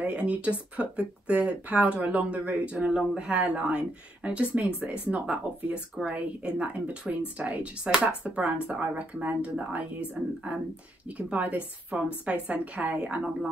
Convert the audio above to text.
And you just put the powder along the root and along the hairline, and it just means that it's not that obvious grey in that in-between stage. So that's the brand that I recommend and that I use, and you can buy this from SpaceNK and online.